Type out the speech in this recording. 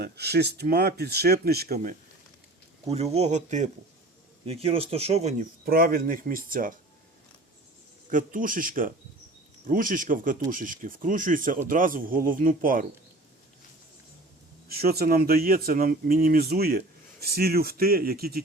Шістьма підшипничками кульового типу, які розташовані в правильних місцях. Катушечка, ручечка в катушечки вкручується одразу в головну пару. Що це нам дає? Це нам мінімізує всі люфти, які тільки.